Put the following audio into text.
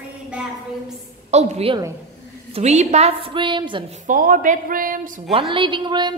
Three bathrooms. Oh, really? Three bathrooms and four bedrooms, one living room.